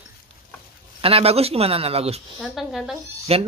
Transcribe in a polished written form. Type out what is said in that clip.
Anak bagus gimana anak bagus? Ganteng, ganteng. Ganteng.